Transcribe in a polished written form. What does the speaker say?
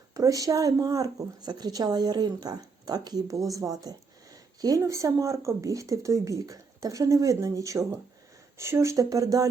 Прощай, Марку, закричала Яринка, так її було звати. Кинувся Марко бігти в той бік, та вже не видно нічого. Що ж тепер далі?